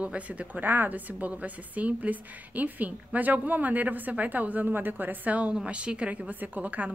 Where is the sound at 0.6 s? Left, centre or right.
Right.